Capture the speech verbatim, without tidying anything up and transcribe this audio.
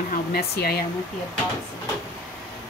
How messy I am with the epoxy.